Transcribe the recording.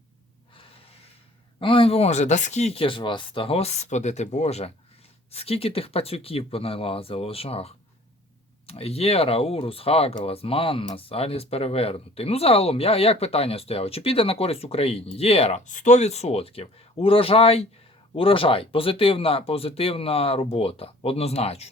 Ой Боже, да скільки ж вас та, господи ти Боже. Скільки тих пацюків поналазило, жах. Єра, Урус, Хагалас, Маннас, Альгіс перевернутий. Ну, загалом, як питання стояло, чи піде на користь Україні? Єра, 100%. Урожай, урожай, позитивна, позитивна робота, однозначно.